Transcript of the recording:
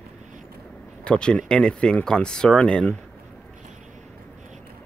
Touching anything concerning.